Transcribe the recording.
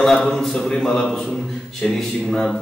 आपण सबरीमालापासून शनी शिंगणापूर.